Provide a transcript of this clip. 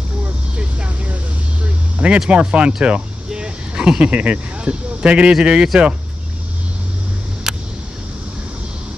More fish down here at the creek. I think it's more fun too. Yeah. Take it easy, dude. You too.